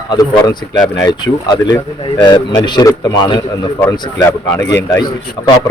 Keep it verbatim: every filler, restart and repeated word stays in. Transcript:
അത് ഫോറൻസിക് ലാബിന് അയച്ചു. അതിൽ മനുഷ്യരക്തമാണ് എന്ന് ഫോറൻസിക് ലാബ് കാണുകയുണ്ടായി. അപ്പോൾ ആ.